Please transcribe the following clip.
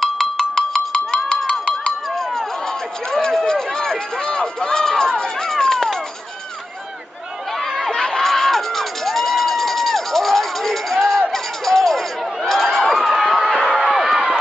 All right, defense! Go!